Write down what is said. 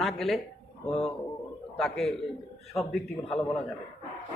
না গেলে তাকে সব দিক থেকে ভালো বলা যাবে।